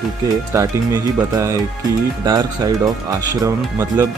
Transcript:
के स्टार्टिंग में ही बताया है कि dark side of आश्रम मतलब।